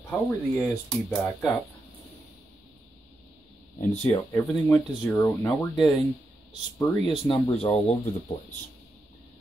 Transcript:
Power the ASB back up, and see how everything went to zero. Now we're getting spurious numbers all over the place.